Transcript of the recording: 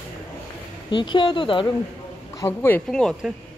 이케아도 나름 가구가 예쁜 것 같아.